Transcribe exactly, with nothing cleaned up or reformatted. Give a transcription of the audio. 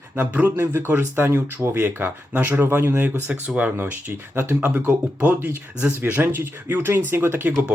Na brudnym wykorzystaniu człowieka, na żerowaniu na jego seksualności, na tym, aby go upodlić, zezwierzęcić i uczynić z niego takiego.